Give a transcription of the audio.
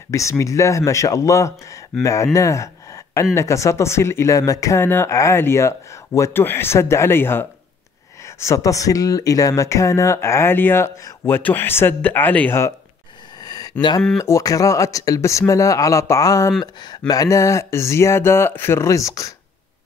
بسم الله ما شاء الله معناه أنك ستصل إلى مكانة عالية وتحسد عليها. ستصل إلى مكانة عالية وتحسد عليها. نعم، وقراءة البسملة على طعام معناه زيادة في الرزق.